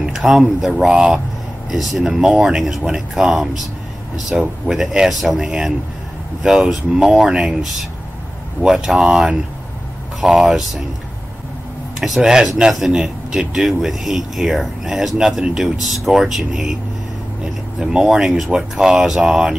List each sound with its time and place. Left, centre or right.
0.0 s speech: centre
8.6 s speech: centre
12.0 s speech: centre